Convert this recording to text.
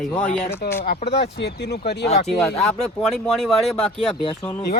હો યાર. આપણે તો આ ખેતીનું કરીએ. સાચી વાત, આપણે પોણી પોણી વાળીએ, બાકી આ ભેંસોનું.